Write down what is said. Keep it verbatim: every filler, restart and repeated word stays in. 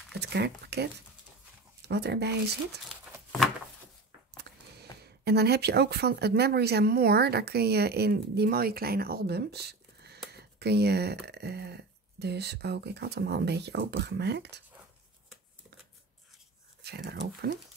Het kaartpakket wat erbij zit. En dan heb je ook van het Memories and More, daar kun je in die mooie kleine albums, kun je uh, dus ook, ik had hem al een beetje opengemaakt. Verder openen.